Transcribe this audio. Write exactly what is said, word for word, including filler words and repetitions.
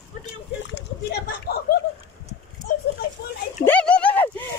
Pati yung cellphone ko binaba ko. Also my phone, I Di, di, di, di.